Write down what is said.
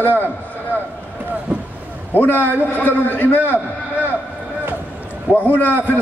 السلام. هنا يقتل الإمام، وهنا.